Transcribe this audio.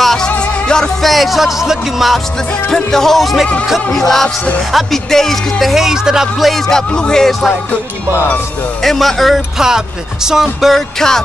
Rosters. Y'all the fags, y'all just looking mobster. Pimp the hoes, make them cook me lobster. I be dazed cause the haze that I blaze got blue hairs like Cookie Monster. And my herb poppin', so I'm bird copping.